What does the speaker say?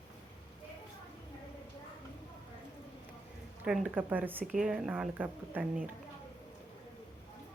2 cup அரிசிக்கு 4 cup தண்ணீர்.